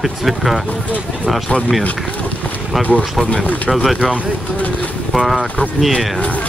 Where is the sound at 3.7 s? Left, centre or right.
Centre.